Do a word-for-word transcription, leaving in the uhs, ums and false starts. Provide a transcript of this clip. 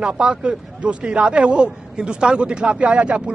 नापाक जो उसके इरादे हैं वो हिंदुस्तान को दिखलाते आया, चाहे।